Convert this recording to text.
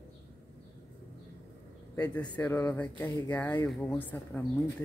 Pé de acerola vai carregar, eu vou mostrar para muita